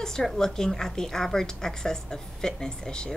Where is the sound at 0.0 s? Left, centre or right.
Centre.